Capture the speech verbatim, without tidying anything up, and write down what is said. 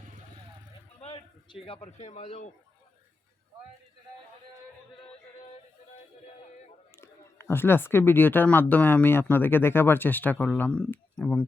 আসলে আজকের ভিডিওটার মাধ্যমে আমি আপনাদেরকে দেখাবার চেষ্টা করলাম এবং।